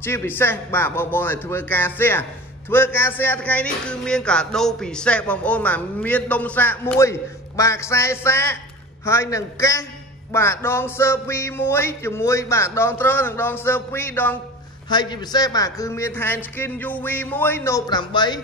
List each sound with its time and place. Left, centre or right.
0.0 s speech: centre
14.9 s speech: centre